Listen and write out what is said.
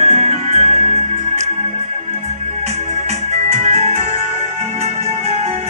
(no speech)